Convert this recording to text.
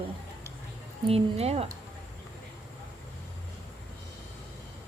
นินแล้ว